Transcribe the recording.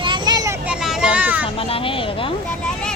इथे आमचं सामान आहे, हे बघा.